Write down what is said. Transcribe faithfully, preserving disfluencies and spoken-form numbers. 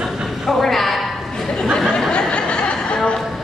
But we're not. No.